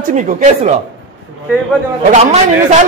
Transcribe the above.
మీకు కేసులో ఒక అమ్మాయిని ఎన్నిసార్లు.